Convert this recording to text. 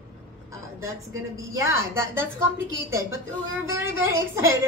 That's gonna be, yeah, that's complicated. But we're very, very excited.